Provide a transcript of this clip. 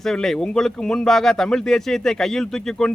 பேசவில்லை. உங்களுக்கு முன்பாக தமிழ் தேசியத்தை கையில் தூக்கி கொண்டு.